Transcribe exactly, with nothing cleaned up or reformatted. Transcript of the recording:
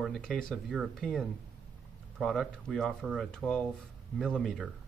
In the case of European product, we offer a twelve millimeter.